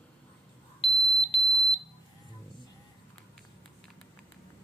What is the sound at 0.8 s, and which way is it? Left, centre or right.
Smoke detector, left.